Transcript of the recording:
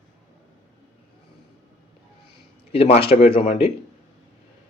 ఇది master bedroom అండి.